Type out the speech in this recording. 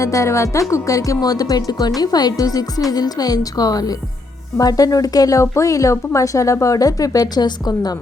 తర్వాత కుక్కర్కి మూత పెట్టుకొని 5 to 6 whistles వేయించుకోవాలి. మటన్ ఉడికేలోపు ఈలోపు మసాలా పౌడర్ ప్రిపేర్ చేసుకుందాం.